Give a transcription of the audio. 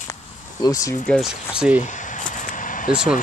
Let's see you guys can see. This one's